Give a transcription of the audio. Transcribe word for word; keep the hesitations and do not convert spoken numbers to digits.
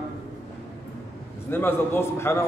Zinema za Allah subhanahu.